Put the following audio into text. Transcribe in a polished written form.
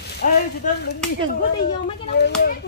Ê, chị Tinh đừng đi. Đừng có đi vô mấy cái đó.